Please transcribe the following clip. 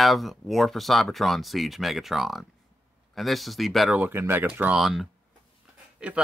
Have War for Cybertron Siege Megatron. And this is the better looking Megatron, if